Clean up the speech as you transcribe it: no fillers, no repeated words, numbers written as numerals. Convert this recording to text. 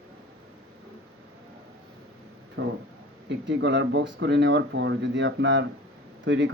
তো একটি গলার বক্স করে নেওয়ার পর যদি আপনার তৈরি।